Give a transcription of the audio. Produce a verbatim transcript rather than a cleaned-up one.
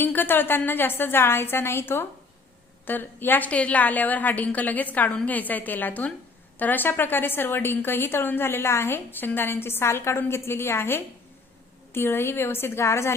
डिंक तळताना जास्त जाळायचा नाही तो. तर या स्टेजला आल्यावर हा डिंक लगेच काढून घ्यायचा आहे तेलातून. तर अशा प्रकारे सर्व डिंकही तळून झालेला आहे. शेंगदाण्यांची साल काढून घेतलेली आहे. तीळही व्यवस्थित गार झाले.